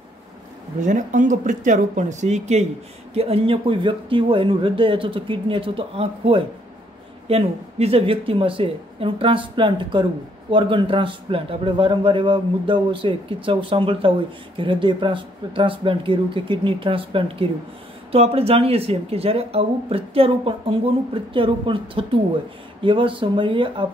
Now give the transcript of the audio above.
આપણે જેને અંગ પ્રત્યારોપણ છે એ કહે કે અન્ય કોઈ વ્યક્તિ હોય એનું હૃદય અથવા તો કિડની અથવા તો આંખ હોય એનું બીજા વ્યક્તિમાં છે એનું ટ્રાન્સપ્લાન્ટ કરવું, ઓર્ગન ટ્રાન્સપ્લાન્ટ. આપણે વારંવાર એવા મુદ્દાઓ છે, કિસ્સાઓ સાંભળતા હોય કે હૃદય ટ્રાન્સપ્લાન્ટ કર્યું કે કિડની ટ્રાન્સપ્લાન્ટ કર્યું. તો આપણે જાણીએ છીએ એમ કે જ્યારે આવું પ્રત્યારોપણ, અંગોનું પ્રત્યારોપણ થતું હોય એવા સમયે.